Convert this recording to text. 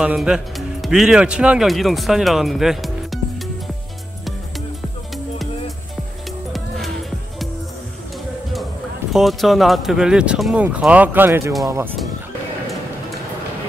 하는데 미래형 친환경 이동 수단이라고 하는데 포천 아트밸리 천문과학관에 지금 와봤습니다.